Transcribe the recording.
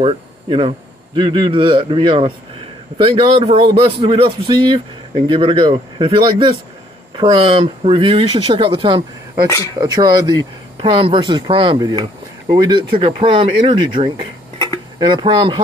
It, you know, do that, to be honest. Thank God for all the blessings we doth receive, and give it a go. And if you like this Prime review, you should check out the time I tried the Prime versus Prime video. But we took a Prime energy drink and a Prime.